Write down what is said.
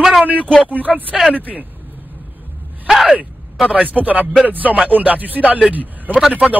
When on ikwu okwu, you can't say anything. Hey! That I spoke to and I've made a decision on my own that you see that lady, no matter the fact that.